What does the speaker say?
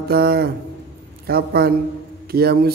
Kapan qiyamus.